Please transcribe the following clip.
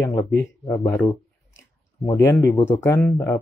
Yang lebih baru. Kemudian dibutuhkan